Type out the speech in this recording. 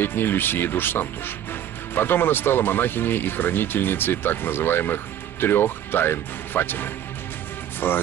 Люсии Душ-Сантуш. Потом она стала монахиней и хранительницей так называемых трех тайн Фатимы.